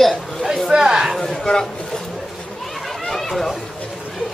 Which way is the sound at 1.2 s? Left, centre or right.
Centre.